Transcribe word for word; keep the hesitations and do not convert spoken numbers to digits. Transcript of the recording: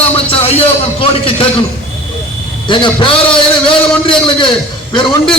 முதலமைச்சர் ஐயா அவர்கள் கோரிக்கை கேட்கணும். எங்க பேராயர் வேற ஒன்று, எங்களுக்கு வேற ஒன்று.